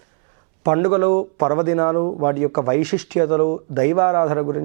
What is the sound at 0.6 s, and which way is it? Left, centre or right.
Speech, centre.